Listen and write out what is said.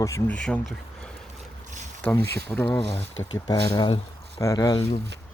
80. To mi się podoba, takie PRL, PRL.